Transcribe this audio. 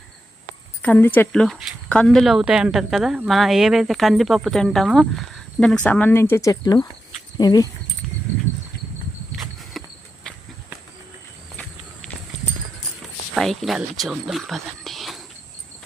కంది చెట్లు కందులు అవుతాయి అంటారు కదా, మనం ఏవైతే కందిపప్పు తింటామో దానికి సంబంధించే చెట్లు ఇవి. పైకి వెళ్ళి చూద్దాం పదండి.